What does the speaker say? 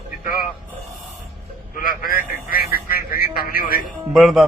तिथं तुला सगळे ट्रीटमेंट बिटमेंट सगळी चांगली होईल. बरं.